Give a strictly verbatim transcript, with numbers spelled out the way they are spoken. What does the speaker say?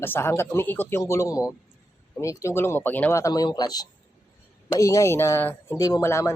Basta hanggat umiikot yung gulong mo, umiikot yung gulong mo, pag hinawakan mo yung clutch, maingay na hindi mo malaman.